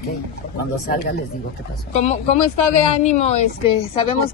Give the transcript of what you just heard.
Cuando salga les digo qué pasó. ¿Cómo está de ánimo? Sabemos.